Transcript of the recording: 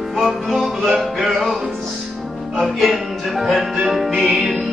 For blue blood girls of independent means.